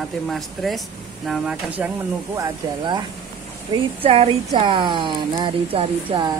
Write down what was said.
Mas Tris. Nah, makan siang menuku adalah rica-rica. Nah, rica-rica.